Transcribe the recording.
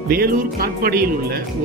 வேலூர் காட்பாடியில் உள்ள